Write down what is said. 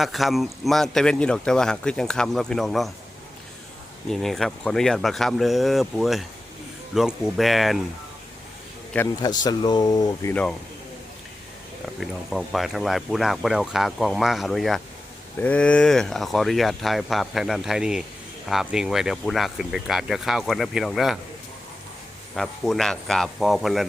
คำมาแต่เว้นยี่ดอกแต่ว่าหากคือจังคำเนาะพี่น้องเนาะ นี่ครับขออนุญาตประคำเด้อปู่เอ้ย หลวงปู่แบน จันทสโลพี่น้อง ครับพี่น้องปองป่ายทั้งหลายปูนาคบ่ได้เอาขากล้องมาอนุญาต เด้อขออนุญาตถ่ายภาพแผ่นนั้นถ่ายนี่ภาพนิ่งไว้เดี๋ยวปูนาคขึ้นไปกราบจะข้าวก่อนนะพี่น้องเด้อ ครับปูนาคกราบพอพล